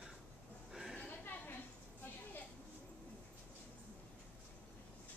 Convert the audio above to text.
In the bathroom. Go get it.